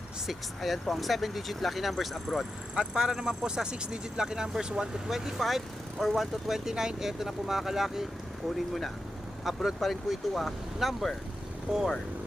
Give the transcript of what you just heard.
6. Ayan po ang 7-digit lucky numbers abroad. At para naman po sa 6-digit lucky numbers 1 to 25 or 1 to 29, eto na po mga kalaki, kunin mo na. Abroad pa rin po ito ah. Number 4,